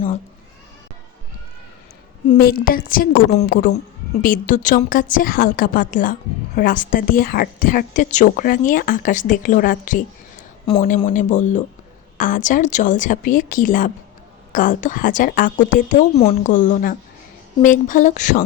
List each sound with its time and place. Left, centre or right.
2.3 s speech: left